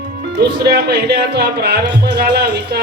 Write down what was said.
दुसऱ्या महिन्याचा प्रारंभ झाला. विचार.